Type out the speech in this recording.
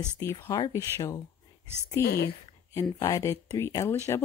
Steve Harvey Show, Steve invited three eligible